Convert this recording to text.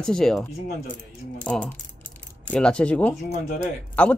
라쳇이에요. 이중관절이에요. 이중관절. 이거 라쳇이고 이중관절에 아무.